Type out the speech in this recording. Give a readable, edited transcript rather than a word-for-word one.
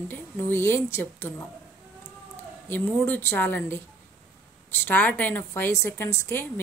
అంటే నువ్వు ఏం చెప్తున్నావు. ఈ మూడు చాలండి. స్టార్ట్ అయిన 5 సెకండ్స్కే.